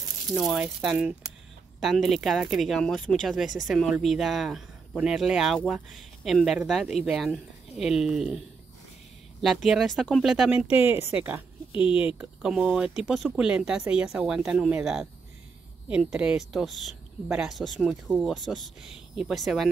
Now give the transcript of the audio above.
No es tan delicada que digamos, muchas veces se me olvida ponerle agua en verdad. Y vean, la tierra está completamente seca y como tipo suculentas, ellas aguantan humedad entre estos brazos muy jugosos y pues se van.